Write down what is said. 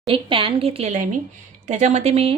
एक पॅन घेतलेला आहे मी, त्याच्यामध्ये मी.